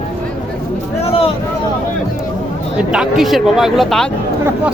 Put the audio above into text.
এই দাগ কিসের বাবা? এগুলো দাগ?